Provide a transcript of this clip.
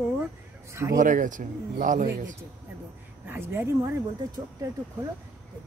ভরে গেছে, লাল হয়ে গেছে। একদম। রাসবিহারী মহারাজ বলতে চোখটা একটু খোলো।